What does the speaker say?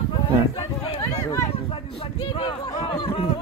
Да.